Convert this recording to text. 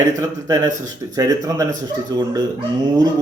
ചരിത്രം തന്നെ സൃഷ്ടിച്ചുകൊണ്ട് 100.